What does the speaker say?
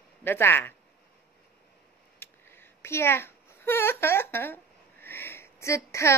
เด้อจ้า เพีย จะท